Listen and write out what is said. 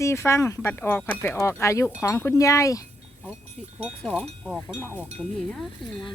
ฟังบัตรออกผัดไปออกอายุของคุณยาย 62 ออกก็มาออกตัวนี้นะยังว่า